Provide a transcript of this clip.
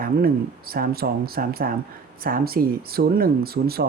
31 32 33 34 01 02